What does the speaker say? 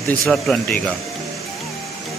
तीसरा 20 का।